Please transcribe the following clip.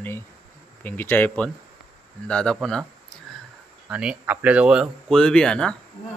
आणि पिंकीची आई पण, दादा पण हा. आणि आपल्याजवळ कोळंबी आहे ना.